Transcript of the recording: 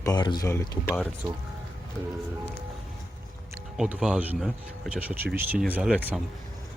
Bardzo, ale to bardzo odważne, chociaż oczywiście nie zalecam.